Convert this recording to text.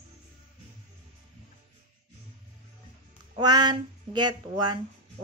One get one.